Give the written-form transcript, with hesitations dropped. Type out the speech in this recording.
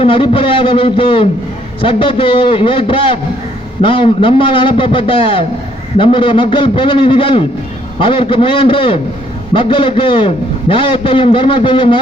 அடிப்படையாக வைத்து சட்டத்தை ஏற்ற நாம் நம்மால் அனுப்பப்பட்ட நம்முடைய மக்கள் பிரதிநிதிகள் அதற்கு முயன்று மக்களுக்கு நியாயத்தையும் தர்மத்தையும்.